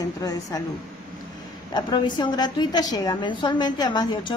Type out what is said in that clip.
Centro de salud. La provisión gratuita llega mensualmente a más de 8.